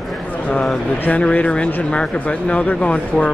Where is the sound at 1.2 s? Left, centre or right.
Left.